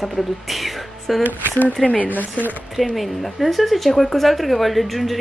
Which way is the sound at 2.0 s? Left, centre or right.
Left.